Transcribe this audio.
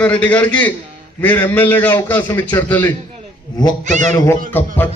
రెడ్డి గారికి మీరు ఎమ్మెల్యేగా అవకాశం ఇచ్చారు తల్లి. ఒక్కగాని ఒక్క పట్ట.